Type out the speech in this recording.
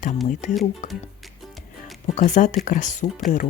Та мити руки, показати красу природи.